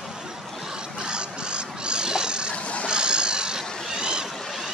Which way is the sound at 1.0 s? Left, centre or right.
Right.